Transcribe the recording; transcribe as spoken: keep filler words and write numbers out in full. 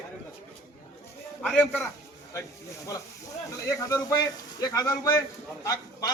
आर्यम करा साहेब, बोला. चला, एक हजार रुपये, एक हजार रुपये. आक- बारा.